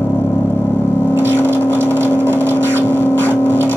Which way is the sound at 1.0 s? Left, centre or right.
Right.